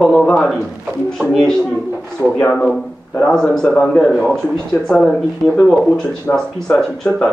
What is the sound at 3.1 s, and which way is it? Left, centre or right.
Speech, centre.